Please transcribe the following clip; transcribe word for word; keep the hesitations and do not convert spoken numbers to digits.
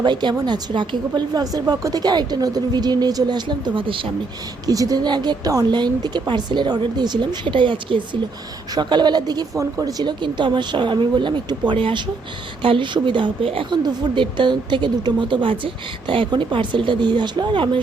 সবাই কেমন আছো? রাখি গোপাল ব্লগসের পক্ষ থেকে আরেকটা নতুন ভিডিও নিয়ে চলে আসলাম তোমাদের সামনে। কিছুদিন আগে একটা অনলাইন থেকে পার্সেলের অর্ডার দিয়েছিলাম, সেটাই আজকে এসেছিলো। সকালবেলার দিকে ফোন করেছিল, কিন্তু আমার আমি বললাম একটু পরে আসো, তাহলে সুবিধা হবে। এখন দুপুর দেড়টা থেকে দুটো মতো বাজে, তাই এখনই পার্সেলটা দিয়ে আসলো। আর আমার।